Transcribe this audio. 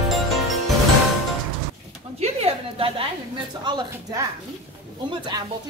Want jullie hebben het uiteindelijk met z'n allen gedaan om het aanbod.